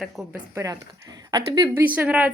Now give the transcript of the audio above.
Такого безпорядку. А тобі більше нравиться.